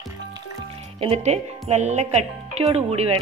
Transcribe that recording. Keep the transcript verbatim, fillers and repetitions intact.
എന്നിട്ട് നല്ല കട്ടിയോട് കൂടി വേണം.